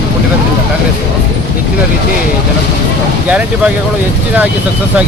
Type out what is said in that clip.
ಕೊಟ್ಟಿರೋದ್ರಿಂದ ಕಾಂಗ್ರೆಸ್ ಹೆಚ್ಚಿನ ರೀತಿ ಜನ ಗ್ಯಾರಂಟಿ ಭಾಗ್ಯಗಳು ಹೆಚ್ಚಿನಾಗಿ ಸಕ್ಸಸ್ ಆಗಿ.